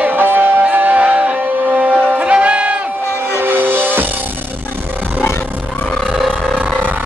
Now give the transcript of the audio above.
Turn around!